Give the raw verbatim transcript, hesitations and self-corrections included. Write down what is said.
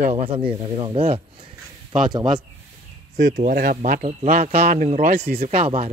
ออกมาซ้ำนี่นะพี่น้องเด้อ ฟ้าจังหวัด ซื้อตั๋วนะครับ บัตรราคา หนึ่งร้อยสี่สิบเก้า บาท